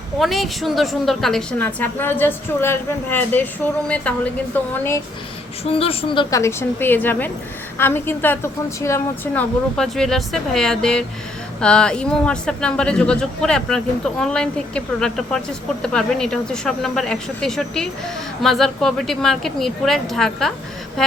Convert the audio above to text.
অনেক সুন্দর সুন্দর কালেকশন আছে, আপনারা জাস্ট চলে আসবেন ভাইয়াদের শোরুমে, তাহলে কিন্তু অনেক সুন্দর সুন্দর কালেকশন পেয়ে যাবেন। আমি কিন্তু এতক্ষণ ছিলাম হচ্ছে নবরূপা জুয়েলার্সে। ভাইয়াদের ইমো হোয়াটসঅ্যাপ নাম্বারে যোগাযোগ করে আপনারা কিন্তু অনলাইন থেকে প্রোডাক্টটা পারচেস করতে পারবেন। এটা হচ্ছে শপ নাম্বার 163, মাজার কোঅপারেটিভ মার্কেট, মিরপুর 1, ঢাকা।